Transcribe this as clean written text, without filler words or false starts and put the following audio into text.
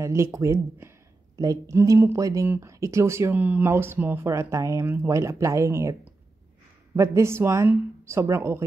Liquid. Like, hindi mo pwedeng i-close yung mouth mo for a time while applying it. But this one, sobrang okay.